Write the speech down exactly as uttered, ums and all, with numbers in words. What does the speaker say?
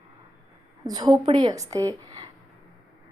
झोपडी असते.